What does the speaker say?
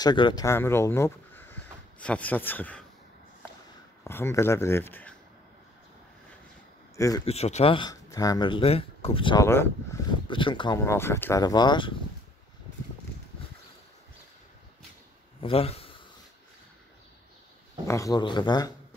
Görə təmir olunub, satışa çıxıb. Baxın, belə bir evdir. Ev 3 otaq, təmirli, kupçalı, bütün kommunal xətləri var. Və daxil oluruq evə.